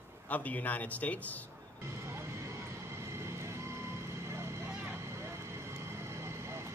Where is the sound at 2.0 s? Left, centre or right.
Right.